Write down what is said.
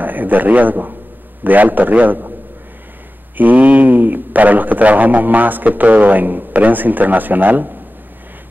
Es de riesgo, de alto riesgo. Y para los que trabajamos más que todo en prensa internacional,